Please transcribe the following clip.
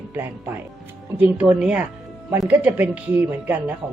แปลงไป จริงๆตัวเนี้ยมันก็จะเป็น key เหมือนกันนะของ